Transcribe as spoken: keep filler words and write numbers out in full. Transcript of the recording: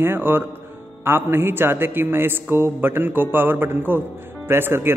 है और आप नहीं चाहते कि मैं इसको बटन को, पावर बटन को प्रेस करके।